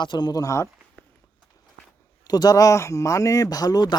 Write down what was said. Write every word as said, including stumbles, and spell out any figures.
পাথরের মতন হাড়। তো যারা মানে ভালো।